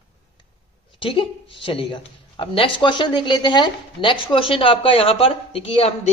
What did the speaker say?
ठीक है, चलेगा। अब नेक्स्ट क्वेश्चन देख लेते हैं। नेक्स्ट क्वेश्चन आपका यहाँ पर देखिए हम।